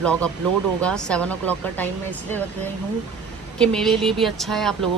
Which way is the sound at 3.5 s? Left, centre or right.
Centre.